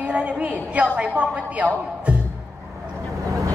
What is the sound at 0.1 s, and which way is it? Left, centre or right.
A woman's voice, centre.